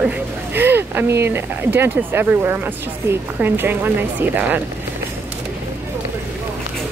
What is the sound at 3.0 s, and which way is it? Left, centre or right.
Speech, right.